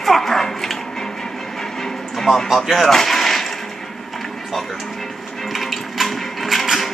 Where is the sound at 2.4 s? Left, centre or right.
Centre.